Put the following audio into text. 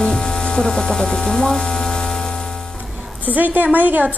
作ることができます。続いて眉毛を作